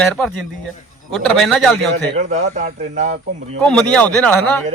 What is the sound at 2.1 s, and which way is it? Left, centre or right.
Speech, right.